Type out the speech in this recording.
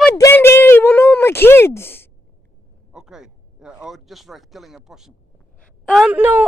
But then they will know my kids. Okay. Yeah, oh, just right, killing a possum. No.